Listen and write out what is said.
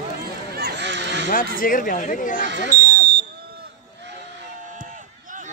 माथि झेकेर भ्याउँदैन।